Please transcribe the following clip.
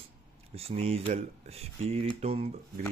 Sneasel, Spiritomb,